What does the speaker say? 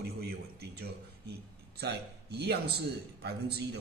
利会越稳定。就你在一样是1%的。